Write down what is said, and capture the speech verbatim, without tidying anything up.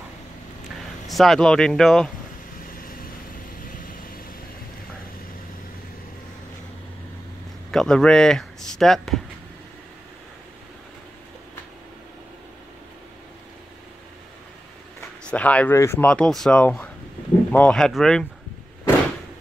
Side loading door. Got the rear step. It's the high roof model, so more headroom.